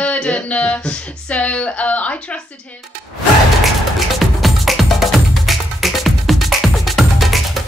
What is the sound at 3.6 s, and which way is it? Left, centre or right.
Music, centre.